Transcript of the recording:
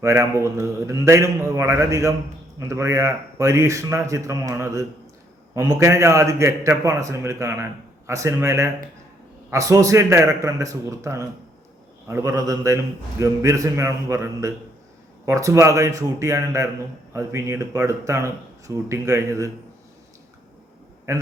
വരാൻ പോകുന്നത്. എന്തായാലും വളരെയധികം എന്താ പറയുക, പരീക്ഷണ ചിത്രമാണത്. മമ്മൂക്കേനെ ജാതി ഗെറ്റപ്പാണ് സിനിമയിൽ കാണാൻ. ആ സിനിമയിലെ അസോസിയേറ്റ് ഡയറക്ടർ എന്റെ സുഹൃത്താണ്. ആൾ പറഞ്ഞത് എന്തായാലും ഗംഭീര സിനിമയാണെന്ന് പറഞ്ഞിട്ടുണ്ട്. കുറച്ച് ഭാഗമായി ഷൂട്ട് ചെയ്യാനുണ്ടായിരുന്നു. അത് പിന്നീട് ഇപ്പോൾ അടുത്താണ് ഷൂട്ടിങ് കഴിഞ്ഞത്.